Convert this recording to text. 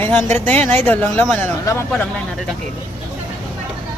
900 na yan, idol. Ang laman, ano? Ang laman pa lang, 900 ang kilo.